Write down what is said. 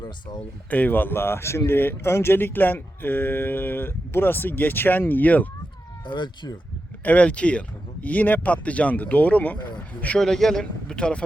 Sağ olun. Eyvallah. Şimdi öncelikle burası geçen yıl, Evvelki yıl. Evvelki yıl yine patlıcandı. Doğru mu? Evet. Yine. Şöyle gelin bu tarafa.